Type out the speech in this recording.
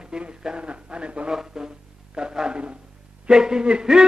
Κινείς κανένα ανεπανόρθωτον κατάντημα. Και κινηθεί.